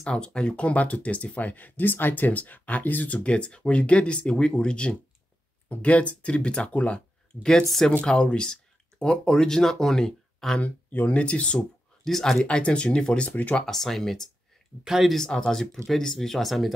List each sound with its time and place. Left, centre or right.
0.0 s speech: centre; by 3.3 s left
3.3 s speech: left
8.0 s speech: centre
10.6 s speech: left
12.0 s speech: centre
12.4 s speech: left
13.3 s speech: left
13.7 s speech: centre
14.9 s speech: centre
15.1 s speech: centre